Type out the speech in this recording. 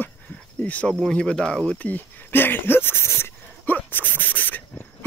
E sobe uma riba da outra e... Pega aí.